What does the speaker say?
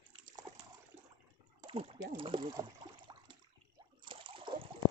Ih, ya, gitu.